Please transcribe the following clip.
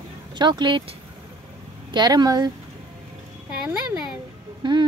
Chocolate, caramel. Caramel.